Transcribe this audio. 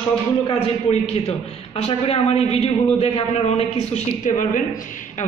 সবগুলো কাজই পরীক্ষিত। আশা করি আমার এই ভিডিওগুলো দেখে আপনারা অনেক কিছু শিখতে পারবেন।